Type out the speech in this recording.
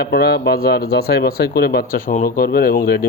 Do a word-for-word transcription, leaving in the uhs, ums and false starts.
আপনারা বাজার যাচাই বাছাই করে বাচ্চা সংগ্রহ করবেন এবং রেডি।